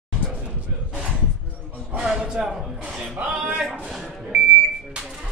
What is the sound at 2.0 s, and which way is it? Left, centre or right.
Speech, centre.